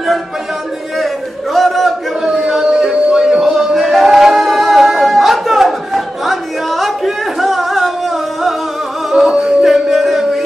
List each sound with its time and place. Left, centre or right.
0.9 s a sound: centre
3.1 s music: centre
9.1 s music: centre